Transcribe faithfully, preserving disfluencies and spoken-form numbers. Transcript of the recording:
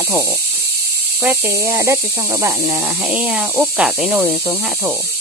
Thổ. Quét cái đất thì xong các bạn hãy úp cả cái nồi xuống hạ thổ.